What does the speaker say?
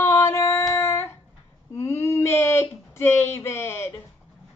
Connor McDavid.